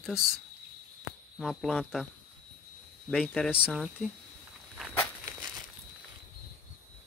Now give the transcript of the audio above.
Uma planta bem interessante.